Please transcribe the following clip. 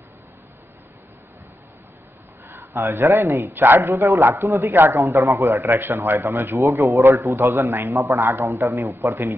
જરાય નહીં. ચાર્ટ જોતા એવું લાગતું નથી કે આ કાઉન્ટરમાં કોઈ અટ્રેક્શન હોય. તમે જુઓ કે ઓવરઓલ 2009માં પણ આ કાઉન્ટરની ઉપરથી.